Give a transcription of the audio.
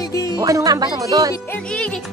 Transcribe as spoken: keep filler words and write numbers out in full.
O ano nga ang basa mo doon? L E D.